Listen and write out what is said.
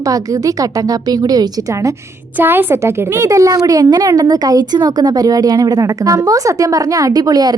പകുതി കട്ടൻ കാപ്പിയും കൂടി ഒഴിച്ചിട്ടാണ് ചായ സെറ്റാക്കി എടുത്തത്. ഇനി ഇതെല്ലാം കൂടി എങ്ങനെയുണ്ടെന്ന് കഴിച്ചു നോക്കുന്ന പരിപാടിയാണ് ഇവിടെ നടക്കുന്നത്. സംഭവം സത്യം പറഞ്ഞാൽ അടിപൊളിയായിരുന്നു.